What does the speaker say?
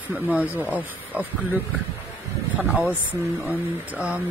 Immer so auf Glück von außen und